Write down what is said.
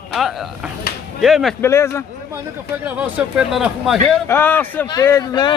E aí, mestre, beleza? Mas nunca foi gravar o seu Pedro lá na Fumageira? Ah, o seu Pedro, né?